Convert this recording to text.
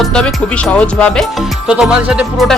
করতে হবে খুবই সহজভাবে। তো তোমাদের সাথে পুরোটা।